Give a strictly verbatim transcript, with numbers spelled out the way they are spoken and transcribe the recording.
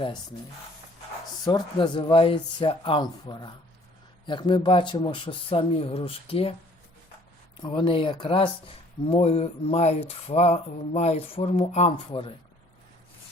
Сорт називається Амфора. Як ми бачимо, що самі грушки, вони якраз мають, мають форму амфори.